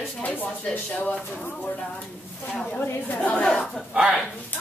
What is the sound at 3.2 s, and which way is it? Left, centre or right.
Speech, left.